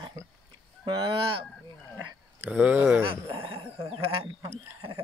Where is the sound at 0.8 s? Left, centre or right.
Right.